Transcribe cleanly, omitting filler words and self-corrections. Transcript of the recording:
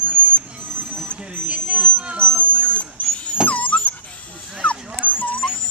I'm kidding. You know. What flavor is that? I don't know.